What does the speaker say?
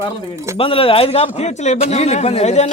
ఇబ్బంది లేదు. ఐదు కాబట్టి తీయచ్చులే, ఇబ్బంది ఏముంది? ఐదే.